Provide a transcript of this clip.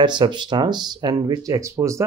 Substance and which expose the